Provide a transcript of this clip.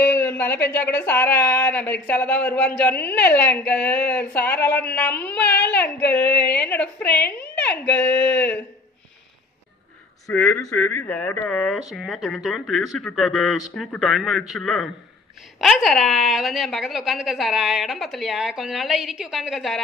மழை பெஞ்சா கூட சாரா நம்ம ரிக்ஷால தான் வருவான்னு சொன்னல அங்கிள். சாராலாம் நம்ம அங்கிள், என்னோட ஃப்ரெண்ட் அங்கிள். சரி சரி வாடா, சும்மா தொண தொண பேசிட்டு இருக்காத, ஸ்கூலுக்கு டைம் ஆயிடுச்சுல்ல. வா சாரா, வந்து என் பக்கத்தில் உட்காந்துக்க சாரா. இடம் பத்தலையா? கொஞ்சம் நல்லா இறுக்கி உட்காந்துக்க சாரா.